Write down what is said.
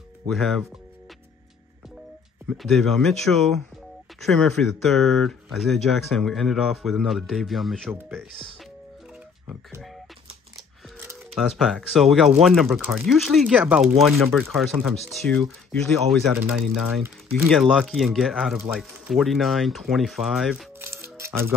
We have Davion Mitchell, Trey Murphy III, Isaiah Jackson. We ended off with another Davion Mitchell base. Okay. Last pack. So we got one number card. Usually you get about one numbered card, sometimes two. Usually always out of 99. You can get lucky and get out of like 49, 25. I've got